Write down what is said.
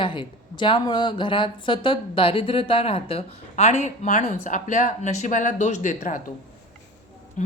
आहेत, ज्यामुळं घरात सतत दारिद्र्यता राहतं आणि माणूस आपल्या नशिबाला दोष देत राहतो.